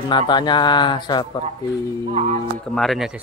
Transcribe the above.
Penataannya seperti kemarin ya guys.